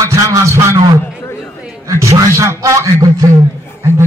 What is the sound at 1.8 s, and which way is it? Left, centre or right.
A man's voice, right.